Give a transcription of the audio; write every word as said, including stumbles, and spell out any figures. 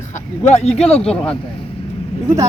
ইগুয়া ইগে লোক ধরো খান তাই। এগু।